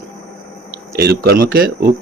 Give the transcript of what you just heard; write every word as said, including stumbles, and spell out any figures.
এইরূপ কর্মকে।